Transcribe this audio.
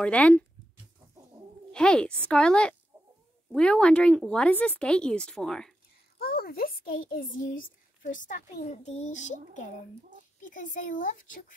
Then. Hey, Scarlett, we were wondering, what is this gate used for? Well, this gate is used for stopping the sheep getting because they love chook.